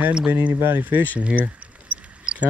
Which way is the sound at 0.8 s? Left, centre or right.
Right.